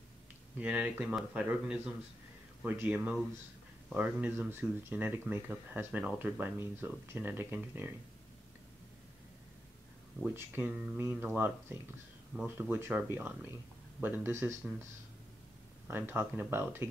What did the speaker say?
Genetically modified organisms, or GMOs, are organisms whose genetic makeup has been altered by means of genetic engineering, which can mean a lot of things, most of which are beyond me. But in this instance, I'm talking about taking